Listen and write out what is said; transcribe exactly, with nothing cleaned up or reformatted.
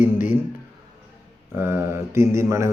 তিন দিন, তিন দিন মানে।